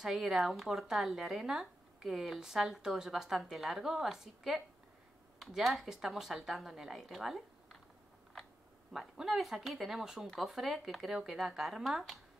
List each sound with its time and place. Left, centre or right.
0.0 s speech: centre
8.9 s speech: centre